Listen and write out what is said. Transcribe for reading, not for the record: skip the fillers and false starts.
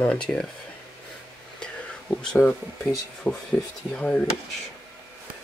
90F. Also I've got PC450 high reach.